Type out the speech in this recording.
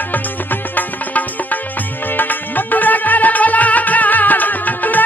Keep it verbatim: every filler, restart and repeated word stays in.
मथुरा कर भला काल, मथुरा।